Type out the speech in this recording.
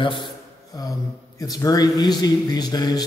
It's very easy these days.